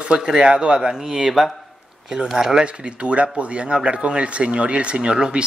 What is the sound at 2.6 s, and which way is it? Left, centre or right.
Speech, right.